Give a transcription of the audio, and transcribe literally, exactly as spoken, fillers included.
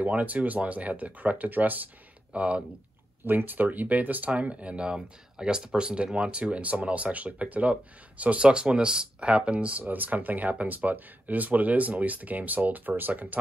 Wanted to, as long as they had the correct address uh, linked to their eBay this time. And um, I guess the person didn't want to, and someone else actually picked it up. So it sucks when this happens, uh, this kind of thing happens, but it is what it is, and at least the game sold for a second time.